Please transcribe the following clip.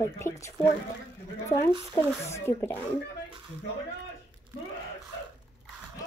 Like pitchfork. So I'm just gonna scoop it in.